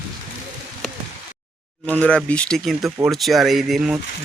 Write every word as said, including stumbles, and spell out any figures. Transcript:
বন্ধুরা, বৃষ্টি কিন্তু পড়ছে, আর এই।